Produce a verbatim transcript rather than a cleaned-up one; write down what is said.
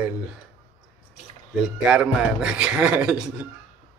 Del, del karma.